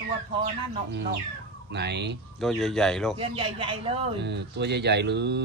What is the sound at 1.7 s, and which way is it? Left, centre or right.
Speech, right.